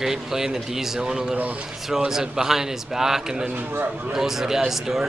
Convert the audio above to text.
Great play in the D zone, a little throws it behind his back and then blows the guy's doors.